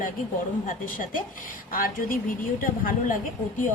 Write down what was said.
লাগে গরম ভাতের সাথে। আর যদি ভিডিওটা ভালো লাগে অতি